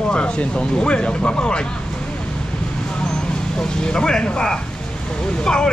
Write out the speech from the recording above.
走县东路比较快。 200来，10尾来200，100。